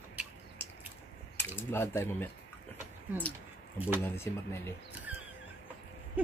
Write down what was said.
Lakad tayo mamaya. Habol natin si Marnelli.